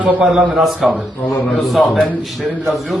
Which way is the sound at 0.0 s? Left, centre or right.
Right.